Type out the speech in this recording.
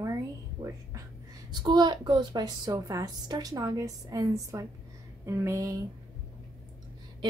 Which school goes by so fast. It starts in August, ends like in May. It